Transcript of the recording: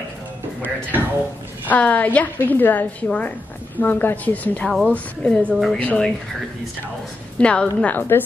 Wear a towel? Yeah, we can do that if you want. Mom got you some towels. It is a little chilly. Are we going to hurt these towels? No, no. This.